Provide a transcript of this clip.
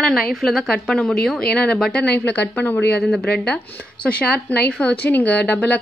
நைஃப்பில் தான் கட் பண்ண முடியும். ஏன்னா அந்த பட்டர் நைஃப்பில் கட் பண்ண முடியாது இந்த ப்ரெட்டை. ஸோ ஷார்ப் நைஃப்பை வச்சு நீங்கள் டபுளாக.